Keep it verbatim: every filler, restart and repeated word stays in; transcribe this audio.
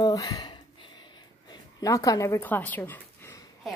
Knock on every classroom.